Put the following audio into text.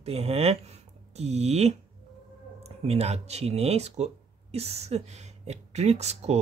हैं कि मीनाक्षी ने इसको, इस ट्रिक्स को।